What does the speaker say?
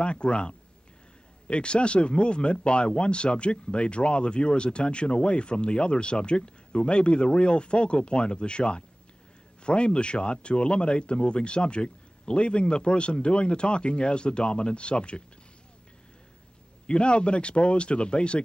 Background. Excessive movement by one subject may draw the viewer's attention away from the other subject, who may be the real focal point of the shot. Frame the shot to eliminate the moving subject, leaving the person doing the talking as the dominant subject. You now have been exposed to the basic